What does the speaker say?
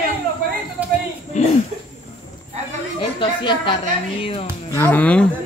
Esto sí está reñido.